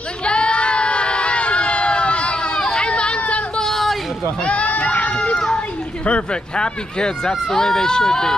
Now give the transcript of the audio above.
I'm handsome boy! Perfect. Happy kids. That's the way they should be.